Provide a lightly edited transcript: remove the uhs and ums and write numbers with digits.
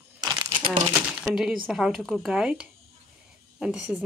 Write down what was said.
And it is the how to cook guide, and this is